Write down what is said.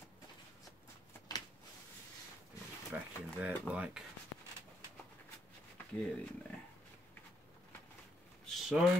Back in there, like, get in there. So.